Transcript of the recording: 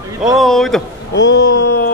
있다. 오.